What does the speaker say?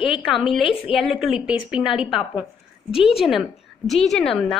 ஏக்கு amylase, எல்லுக்கு lipase, பின்னாடி பார்ப்போம். ஜீஜனம்னா